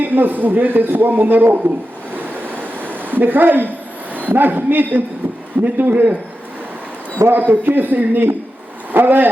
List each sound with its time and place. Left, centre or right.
0.0 s a man's voice: right
2.1 s a sound: right
4.1 s a man's voice: right
7.3 s a man's voice: right